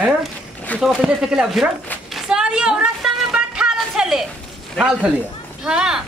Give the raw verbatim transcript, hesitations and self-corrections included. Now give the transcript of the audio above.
हैं तू सब लेट से केले आबै छी रे? सर यो रास्ता में बड़ ठाल छले। ठाल छले? हां।